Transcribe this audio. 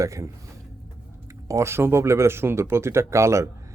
দেখেন অসম্ভব লেভেলের সুন্দর প্রতিটা কালার।